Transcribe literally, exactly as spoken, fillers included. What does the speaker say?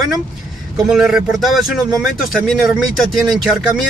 Bueno, como les reportaba hace unos momentos, también Ermita tiene encharcamiento.